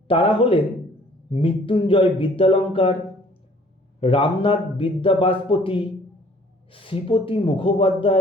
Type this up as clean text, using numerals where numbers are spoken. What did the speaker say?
তারা হলেন মৃত্যুঞ্জয় বিদ্যালঙ্কার, রামনাথ বিদ্যাবাচস্পতি, শ্রীপতি মুখোপাধ্যায়।